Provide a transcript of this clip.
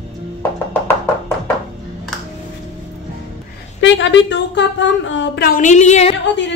तो एक अभी 2 कप हम ब्राउनी लिए हैं और धीरे।